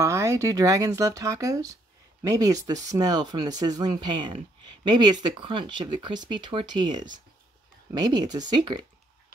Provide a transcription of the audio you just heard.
Why do dragons love tacos? Maybe it's the smell from the sizzling pan. Maybe it's the crunch of the crispy tortillas. Maybe it's a secret.